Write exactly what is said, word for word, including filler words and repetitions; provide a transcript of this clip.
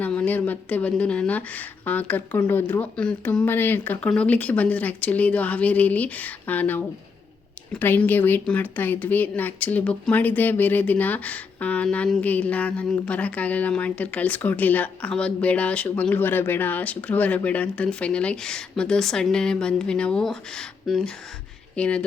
ನಮ್ಮ ಮನೆಯವ್ರು ಮತ್ತೆ ಬಂದು ನನ್ನ ಕರ್ಕೊಂಡೋದರು. ತುಂಬಾ ಕರ್ಕೊಂಡೋಗ್ಲಿಕ್ಕೆ ಬಂದಿದ್ರು. ಆ್ಯಕ್ಚುಲಿ ಇದು ಹಾವೇರಿಲಿ ನಾವು ಟ್ರೈನ್ಗೆ ವೇಟ್ ಮಾಡ್ತಾಯಿದ್ವಿ. ನಾ ಆ್ಯಕ್ಚುಲಿ ಬುಕ್ ಮಾಡಿದ್ದೆ ಬೇರೆ ದಿನ. ನನಗೆ ಇಲ್ಲ, ನನಗೆ ಬರೋಕ್ಕಾಗಲ್ಲ, ನಮ್ಮ ಆಂಟಿಯವ್ರು ಕಳಿಸ್ಕೊಡ್ಲಿಲ್ಲ. ಆವಾಗ ಬೇಡ, ಶು ಮಂಗಳವಾರ ಬೇಡ, ಶುಕ್ರವಾರ ಬೇಡ ಅಂತಂದು ಫೈನಲಾಗಿ ಮತ್ತು ಸಂಡೇನೇ ಬಂದ್ವಿ ನಾವು. ಏನಾದರೂ.